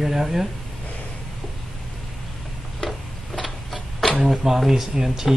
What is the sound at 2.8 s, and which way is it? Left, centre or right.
Tick-tock, centre.